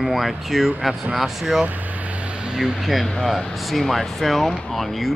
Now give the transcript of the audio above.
MYQ Atanasio. You can see my film on